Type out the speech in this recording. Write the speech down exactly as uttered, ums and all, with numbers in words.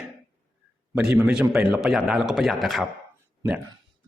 บางทีมันไม่จำเป็นเราประหยัดได้เราก็ประหยัดนะครับ เนี่ย